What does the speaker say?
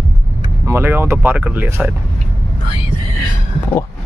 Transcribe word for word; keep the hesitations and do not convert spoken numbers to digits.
मालेगांव तो पार कर लिया शायद। ओह।